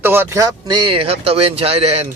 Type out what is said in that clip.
ตรวจครับนี่ครับตะเวนชายแดน